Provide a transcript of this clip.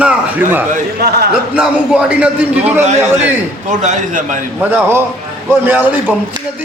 સીમા. રત્ના, હું ગોડી નથી કીધું ને મેલડી. તો ડાઈ છે મારી. મજા હો, કોઈ મેલડી ભમતી નથી.